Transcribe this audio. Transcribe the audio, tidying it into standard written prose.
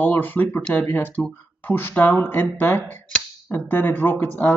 Flipper tab you have to push down and back, and then it rockets out.